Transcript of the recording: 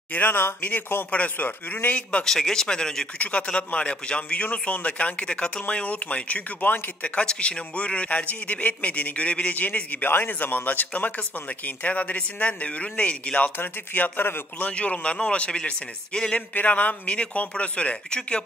Piranha Mini Kompresör. Ürüne ilk bakışa geçmeden önce küçük hatırlatmalar yapacağım. Videonun sonundaki ankete katılmayı unutmayın. Çünkü bu ankette kaç kişinin bu ürünü tercih edip etmediğini görebileceğiniz gibi aynı zamanda açıklama kısmındaki internet adresinden de ürünle ilgili alternatif fiyatlara ve kullanıcı yorumlarına ulaşabilirsiniz. Gelelim Piranha Mini Kompresöre. Küçük yapı